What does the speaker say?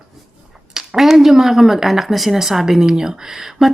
And yung mga kamag-anak na sinasabi ninyo.